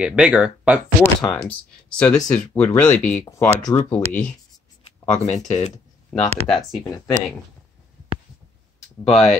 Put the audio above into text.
Get bigger, but 4 times. So this would really be quadruply augmented. Not that that's even a thing. But